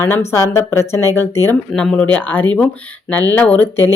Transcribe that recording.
மனம் சார்ந்த பிரச்சனைகள் தீரும். நம்மளுடைய அறிவும் நல்ல ஒரு.